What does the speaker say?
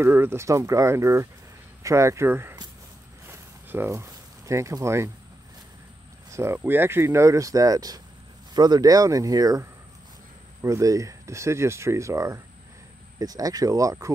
The stump grinder, tractor, so can't complain. So we actually noticed that further down in here where the deciduous trees are, it's actually a lot cooler.